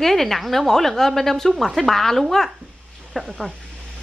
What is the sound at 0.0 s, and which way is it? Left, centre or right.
A woman's voice, centre.